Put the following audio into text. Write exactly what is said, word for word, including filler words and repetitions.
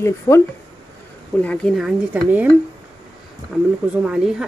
الفل، والعجينه عندي تمام. اعمل لكم زوم عليها.